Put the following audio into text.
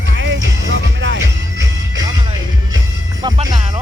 ไหนรอบมันไม่ได้ ปั๊มอะไร ปั๊มบ้านนาเนาะ